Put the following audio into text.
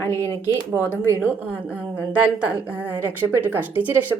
അലീനയ്ക്ക് ബോധം വീണു. എന്തായാലും രക്ഷപ്പെട്ടു, കഷ്ടിച്ച് രക്ഷപ്പെട്ടു.